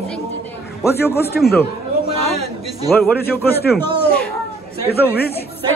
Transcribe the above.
What's your costume though? What is your costume? It's a witch?